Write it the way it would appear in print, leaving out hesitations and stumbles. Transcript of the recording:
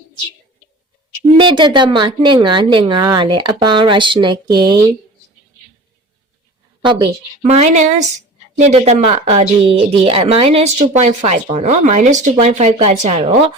2.2525ကလည်းအပေါင်း rational gain။ ဟုတ်ပြီ minus 2ဒသမဒီ minus 2.5ပေါ့နော်။ Minus 2.5ကကြတော့